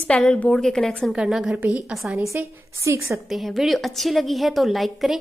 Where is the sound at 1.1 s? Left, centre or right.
Centre.